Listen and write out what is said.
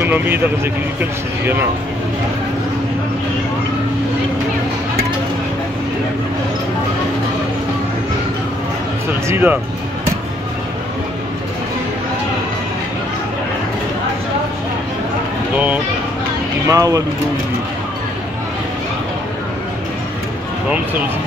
نومي دغه ځای کې لیکل شوي که نه. سبزي ده. دا قیمه ولګول دي، دا هم سبزي.